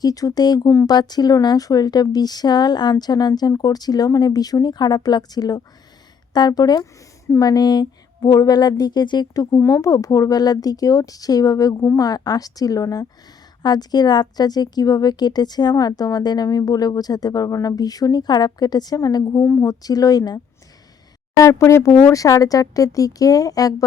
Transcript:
কিছুতেই ঘুম পাচ্ছিল না, শরীরটা বিশাল আনছান আনছান করছিল, মানে ভীষণই খারাপ লাগছিল। তারপরে মানে ভোরবেলার দিকে যে একটু ঘুমোবো, ভোরবেলার দিকেও সেইভাবে ঘুম আসছিল না। আজকে রাতটা যে কিভাবে কেটেছে আমার, তোমাদের আমি বলে বোঝাতে পারবো না, ভীষণই খারাপ কেটেছে, মানে ঘুম হচ্ছিলই না। তারপরে ভোর 4:30-এর দিকে একবার।